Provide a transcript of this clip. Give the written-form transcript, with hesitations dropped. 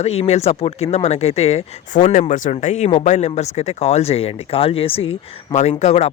Email support కింద మనకైతే phone numbers ఉంటాయి. ఈ మొబైల్ నెంబర్స్కి అయితే కాల్ చేయండి. కాల్ చేసి మావి ఇంకా కూడా.